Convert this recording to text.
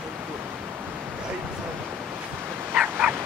だいぶ寒い。